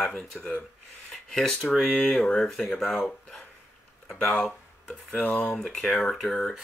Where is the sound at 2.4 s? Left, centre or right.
Centre.